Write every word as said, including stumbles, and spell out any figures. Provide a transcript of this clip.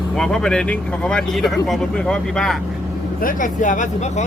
หัวพ่อประเด็นนึงเขาก็ว่าดีดอกกันหัวบนมือเขาว่าพี่บ้า ใช้กระเสียว่าสิมาขอ